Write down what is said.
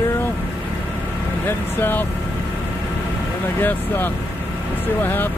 I'm heading south, and I guess we'll see what happens.